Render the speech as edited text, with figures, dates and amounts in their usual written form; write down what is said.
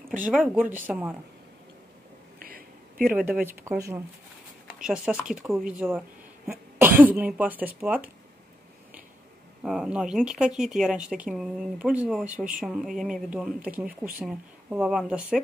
Проживаю в городе Самара. Первое, давайте покажу. Сейчас со скидкой увидела зубные пасты Сплат. Новинки какие-то. Я раньше такими не пользовалась. В общем, я имею в виду такими вкусами. Лаванда сеп.